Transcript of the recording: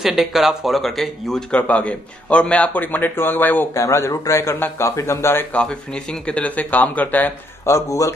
देखकर आप फॉलो करके यूज कर पाओगे। और मैं आपको रिकमेंडेड करूंगा कि भाई वो कैमरा जरूर ट्राई करना, काफी दमदार है, काफी फिनिशिंग की तरह से काम करता है और गूगल।